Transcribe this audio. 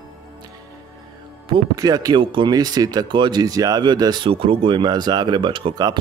Pupljak je u komisiji takođe izjavio da su u krugovima Zagrebačkog.